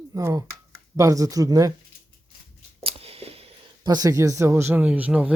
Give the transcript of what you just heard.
No, bardzo trudne. Pasek jest założony już nowy.